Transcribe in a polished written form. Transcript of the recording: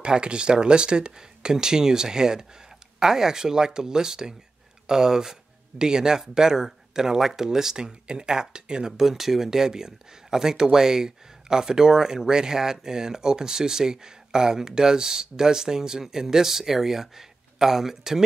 Packages that are listed continues ahead. I actually like the listing of DNF better than I like the listing in apt in Ubuntu and Debian. I think the way Fedora and Red Hat and OpenSUSE does things in this area, to me,